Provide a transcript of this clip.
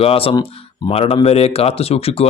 വിശ്വാസം മരണം വരെ കാത്തു സൂക്ഷിക്കുക.